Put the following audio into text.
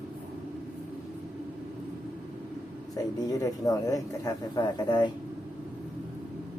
ใส่ดีอยู่เลยพี่น้องเอ้ยกระทะไฟฟ้าก็ได้